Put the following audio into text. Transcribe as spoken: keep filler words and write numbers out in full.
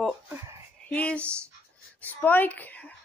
He's Spike.